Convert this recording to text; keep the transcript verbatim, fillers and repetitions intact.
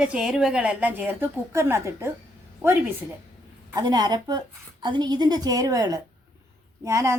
ചേരുവകളെല്ലാം ചേർത്ത് കുക്കറിനകത്തിട്ട് ഒരു വിസിൽ. അതിന് അരപ്പ്, അതിന് ഇതിന്റെ ചേരുവകൾ ഞാൻ.